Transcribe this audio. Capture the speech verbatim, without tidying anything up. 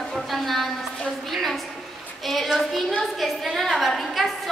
Aportan a nuestros vinos. Eh, los vinos que estrenan la barrica son